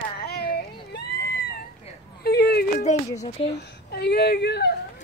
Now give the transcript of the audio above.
It's dangerous, okay? I gotta go.